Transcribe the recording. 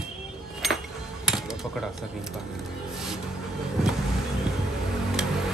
पकड़ा सर।